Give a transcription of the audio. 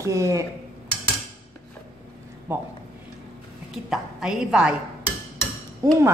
Que, bom, aqui tá. Aí vai uma.